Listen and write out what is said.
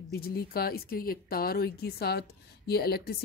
बिजली का, इसकी एक तार होगी साथ, ये इलेक्ट्रिसिटी।